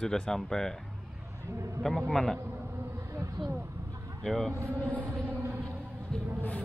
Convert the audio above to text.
Sudah sampai. Kita mau kemana? Sini. Yo.